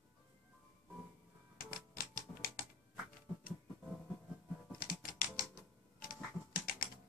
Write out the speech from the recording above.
(no speech)